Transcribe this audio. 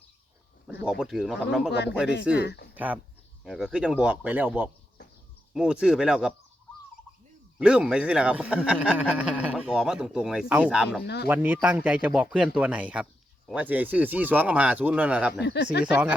มันบอกบ่ถือเนาะครับเนาะมันก็บ่ค่อยได้ซื้อ ครับ เออก็คือยังบอกไปแล้วบอกหมู่ซื้อไปแล้วกับลืมไปสิแหละครับ มันก็ออกมาตรงๆไอ้ เอา 43หรอก วันนี้ตั้งใจจะบอกเพื่อนตัวไหนครับ ว่าสิให้ซื้อ42กับ50นั่นนะครับเนี่ย 42